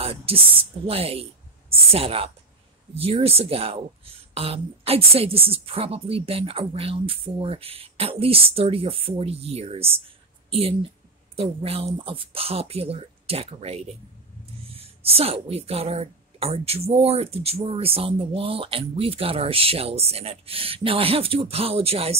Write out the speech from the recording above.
display setup years ago. I'd say this has probably been around for at least 30 or 40 years in the realm of popular decorating. So we've got our drawer, the drawer is on the wall, and we've got our shells in it. Now I have to apologize.